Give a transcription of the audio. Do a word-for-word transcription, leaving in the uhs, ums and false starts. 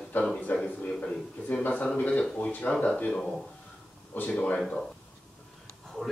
他の水揚げするやっぱり気仙沼産のメカジキはこういう違うんだっていうのを教えてもらえると。これ。